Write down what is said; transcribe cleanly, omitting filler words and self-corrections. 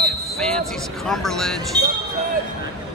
Fancies Cumberledge.